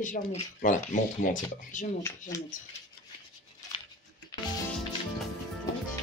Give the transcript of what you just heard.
Je leur montre. Voilà, montre, montre, c'est pas. Je montre, je montre.